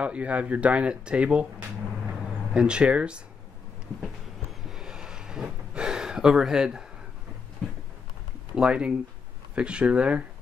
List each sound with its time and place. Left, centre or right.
0.0 s speech: centre
2.5 s speech: centre
4.6 s a sound: centre
8.5 s speech: centre